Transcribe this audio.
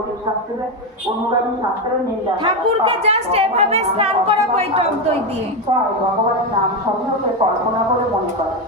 শাস্ত্রের অনুগামী শাস্ত্রের নিন্দা করা। ঠাকুরকে জাস্ট এভাবে স্নান করাবো এই টক দই দিয়ে। 6, ভগবানের নাম সমূহকে কল্পনা বলে মনে করা।